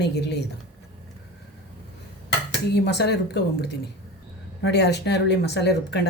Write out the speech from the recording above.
ಇರಲಿ ಇದು. ಈಗ ಈ ಮಸಾಲೆ ರುಬ್ಕೊಬಂದ್ಬಿಡ್ತೀನಿ. ನೋಡಿ, ಅರಿಶಿನ ಈರುಳ್ಳಿ ಮಸಾಲೆ ರುಬ್ಕೊಂಡು.